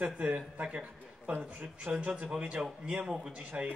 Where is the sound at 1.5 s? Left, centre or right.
Right.